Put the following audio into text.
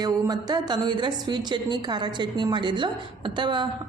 ಮತ್ತು ತನು ಇದ್ರೆ ಸ್ವೀಟ್ ಚಟ್ನಿ, ಖಾರ ಚಟ್ನಿ ಮಾಡಿದ್ಲು. ಮತ್ತು.